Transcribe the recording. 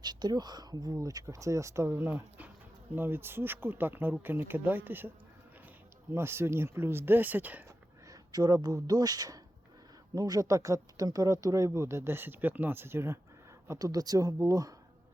Чотирьох вуличках. Це я ставив на відсушку. Так, на руки не кидайтеся. У нас сьогодні плюс 10. Вчора був дощ. Ну, вже така температура і буде, 10-15 вже. А тут до цього було.